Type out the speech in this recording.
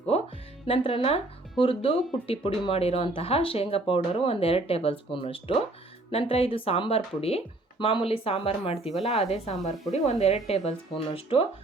ನಂತರ ಹುರಿದು ಕುಟ್ಟಿ ಪುಡಿ ಮಾಡಿರೋಂತಹ ಶೇಂಗಾ ಪೌಡರು 1-2 ಟೇಬಲ್ ಸ್ಪೂನಷ್ಟು. ನಂತರ ಇದು ಸಾಂಬಾರು ಪುಡಿ, ಮಾಮೂಲಿ ಸಾಂಬಾರು ಮಾಡ್ತೀವಲ್ಲ ಅದೇ ಸಾಂಬಾರು ಪುಡಿ 1-2 ಟೇಬಲ್ ಸ್ಪೂನಷ್ಟು.